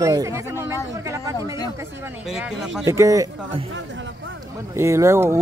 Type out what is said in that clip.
En ese momento porque la Pati me dijo que se iban a ir. Es que... Y luego.